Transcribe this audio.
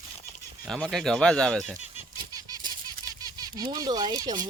આમાં કંઈક અવાજ આવે છે. મુંડો હશે.